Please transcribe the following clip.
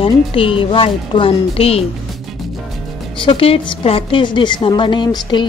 N T Y 20. So kids, practice these number names till